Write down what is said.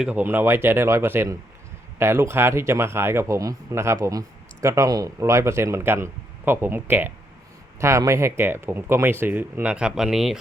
กับผมนะไว้ใจได้100%แต่ลูกค้าที่จะมาขายกับผมนะครับผมก็ต้อง100%เหมือนกัน เพราะผมแกะ ถ้าไม่ให้แกะผมก็ไม่ซื้อนะครับ อันนี้